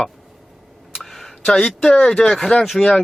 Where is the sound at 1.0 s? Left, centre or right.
Centre.